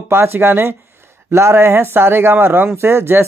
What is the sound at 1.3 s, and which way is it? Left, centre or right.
Speech, right.